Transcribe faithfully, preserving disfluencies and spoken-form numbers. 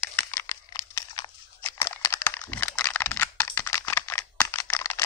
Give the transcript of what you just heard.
(no speech)